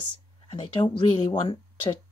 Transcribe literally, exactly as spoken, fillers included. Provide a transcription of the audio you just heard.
And they don't really want to.